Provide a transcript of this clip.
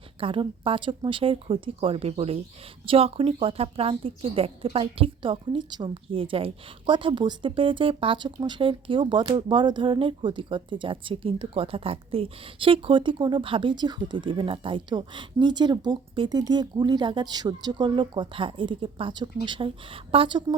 কারণ পাচক মশাইয়ের ক্ষতি করবে বলে। যখনই কথা প্রান্তিককে দেখতে পায় ঠিক তখনই চমকিয়ে যায়। কথা বুঝতে পেরে যায় পাচক মশাইয়ের কেউ বড় ধরনের ক্ষতি করতে যাচ্ছে, কিন্তু কথা থাকতে সেই ক্ষতি কোনোভাবেই যে হতে দেবে না। তাই তো নিজের বুক পেতে দিয়ে গুলির আঘাত সহ্য করলো কথা। এদিকে পাচক মশাই।